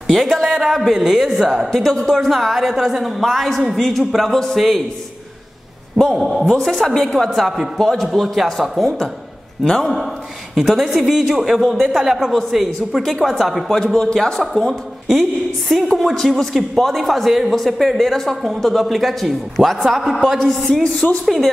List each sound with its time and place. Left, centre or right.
0.0 s speech: centre
5.9 s speech: centre
7.8 s a woman's voice: centre
13.9 s a woman's voice: centre
20.6 s a woman's voice: centre